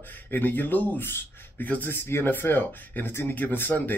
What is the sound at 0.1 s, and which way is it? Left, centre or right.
Speech, left.